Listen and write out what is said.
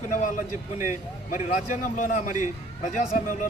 వాళ్ళని చెప్పుకునే మరి రాజ్యాంగంలోన మరి ప్రజాస్వామ్యంలో.